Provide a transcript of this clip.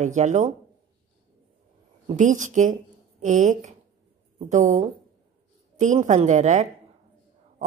Yellow, बीच के 1 2 3 फंदे red.